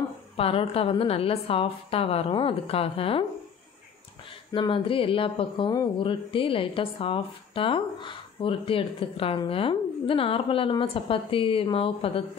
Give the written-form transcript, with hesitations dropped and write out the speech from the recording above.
பரோட்டா வந்து நல்லா சாஃப்டாக வரும். அதுக்காக இந்த மாதிரி எல்லா பக்கமும் உருட்டி லைட்டாக சாஃப்டாக உருட்டி எடுத்துக்கிறாங்க. இது நார்மலாக நம்ம சப்பாத்தி மாவு.